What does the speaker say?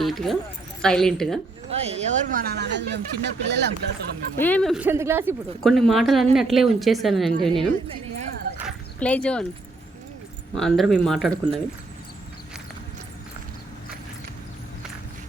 నీట్గా, సైలెంట్గా. ఎవరు మా నాన్న? మేము చిన్న పిల్లలం. ఏమేమి 10th class ఇప్పుడు. కొన్ని మాటలన్నీ అట్లే ఉంచేసానండి నేను. Play zone. అందరూ మేము మాట్లాడుకున్నవి.